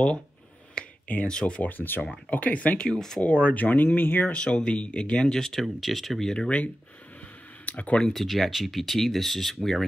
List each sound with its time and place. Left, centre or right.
0.7 s speech: left
1.7 s speech: left
2.9 s speech: centre
3.2 s speech: left
4.3 s speech: left; by 6.2 s centre
6.2 s speech: centre
7.6 s speech: left
8.0 s speech: centre